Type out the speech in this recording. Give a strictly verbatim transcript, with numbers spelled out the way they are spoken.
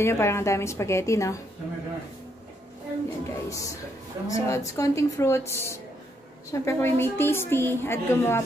Nyo, parang ang daming spaghetti, no? Yan, guys. So, it's konting fruits. Siyempre, kami may tasty at gumawa.